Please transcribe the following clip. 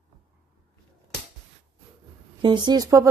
Can you see it's proper?